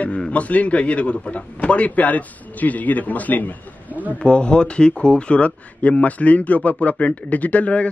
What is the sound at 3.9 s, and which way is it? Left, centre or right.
Speech, right.